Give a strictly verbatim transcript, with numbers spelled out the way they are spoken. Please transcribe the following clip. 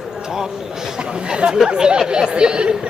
Darkness. So you can't see?